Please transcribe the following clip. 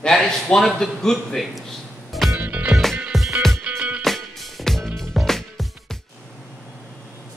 That is one of the good things.